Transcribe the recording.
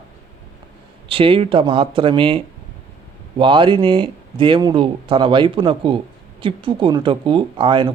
చేయుట మాత్రమే. వారినే దేవుడు తన వైపునకు తిప్పుకొనుటకు ఆయన.